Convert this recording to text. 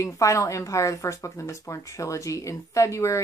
Final Empire, the first book in the Mistborn trilogy, in February.